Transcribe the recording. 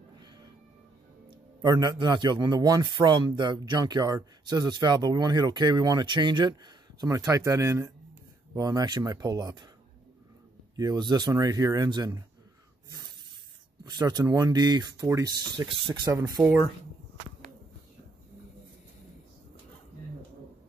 Or not the old one, the one from the junkyard says it's valid, but we want to hit OK. We want to change it. So I'm going to type that in. Well, I'm actually might pull up. Yeah, it was this one right here, ends in, starts in 1D 46674.